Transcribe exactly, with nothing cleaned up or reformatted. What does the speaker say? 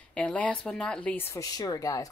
And last but not least, for sure, guys,